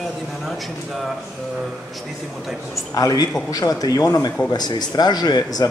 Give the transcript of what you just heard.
Radi na način da štitimo taj postupak. Ali vi pokušavate i onome koga se istražuje.